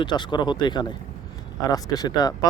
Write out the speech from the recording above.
চাষ করা হতো এখানে, আর আজকে সেটা।